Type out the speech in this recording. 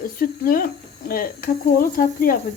Sütlü, kakaolu tatlı yapacağım.